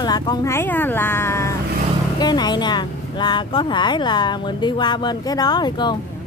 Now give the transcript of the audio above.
Là con thấy là cái này nè, là có thể là mình đi qua bên cái đó thì cô.